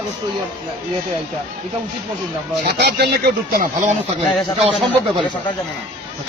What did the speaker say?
ইয়েতে আইতা, এটা উচিত করছেন না আপনারা। সাঁতার জানলে কেউ ডুবতো না, ভালো মানুষ থাকলে। এটা অসম্ভব ব্যাপার এটা। সাঁতার জানে না।